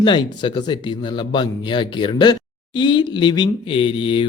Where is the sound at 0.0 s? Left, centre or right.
Centre.